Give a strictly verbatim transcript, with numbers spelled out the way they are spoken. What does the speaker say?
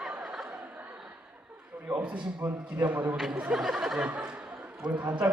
우리 없으신 분 기대 한번 해보도록 하겠습니다. 네. 뭘 다 짜고.